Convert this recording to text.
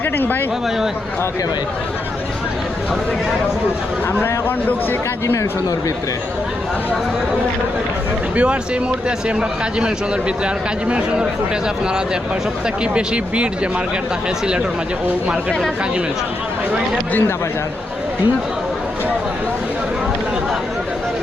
Marketing ভাই। ওকে ভাই, আমরা এখন ঢুকছি কাজী ম্যানশনের ভিতরে। ভিউয়ার্স, এই মুহূর্তে আছি আমরা কাজী ম্যানশনের ভিতরে। আর কাজী ম্যানশনের ফুটেজ আপনারা দেখবেন, সব থেকে বেশি ভিড় যে মার্কেট থাকে সিলেটের মাঝে, ও মার্কেট হলো কাজী ম্যানশন, জিন্দাবাজার।